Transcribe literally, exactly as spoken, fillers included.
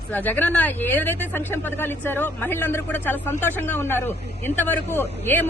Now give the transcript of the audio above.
జగనన్న ఏదైతే సంక్షేమ పథకాలు ఇచ్చారో మహిళలందరూ కూడా చాలా సంతోషంగా ఉన్నారు. ఇంతవరకు ఏ.